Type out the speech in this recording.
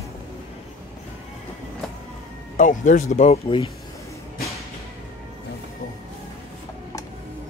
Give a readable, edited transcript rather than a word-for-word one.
Oh, there's the boat, Lee. Oh, cool.